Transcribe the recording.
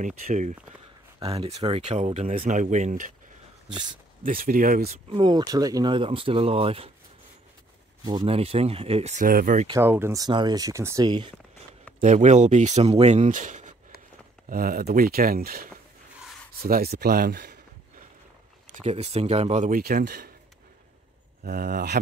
22, and it's very cold and there's no wind. Just this video is more to let you know that I'm still alive more than anything. It's very cold and snowy, as you can see. There will be some wind at the weekend, so that is the plan, to get this thing going by the weekend. I